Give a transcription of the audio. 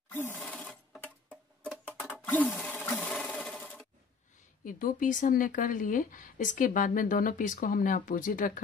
ये दो पीस हमने कर लिए। इसके बाद में दोनों पीस को हमने अपोजिट रखा।